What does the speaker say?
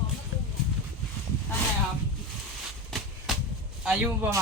ทำไมครับ อายุประมาณ